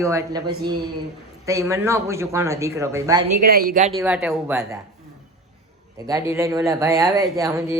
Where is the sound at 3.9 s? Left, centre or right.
Centre.